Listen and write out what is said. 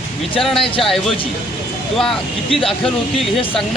विचारण्याच्या ऐवजी किंवा किती दाखल होतील हे सांगण्या.